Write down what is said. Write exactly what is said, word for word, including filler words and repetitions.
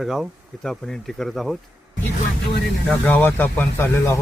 गाव इथं आपण एंट्री करत आहोत. या गावात आपण चाललेलो आहोत.